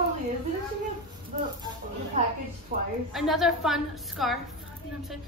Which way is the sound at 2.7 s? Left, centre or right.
Right.